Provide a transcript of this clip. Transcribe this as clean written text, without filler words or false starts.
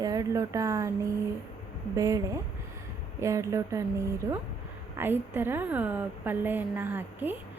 2 ಲೋಟ ಬೇಳೆ, 2 ಲೋಟ ನೀರು, 5 ಥರ ಪಲ್ಯವನ್ನು ಹಾಕಿ.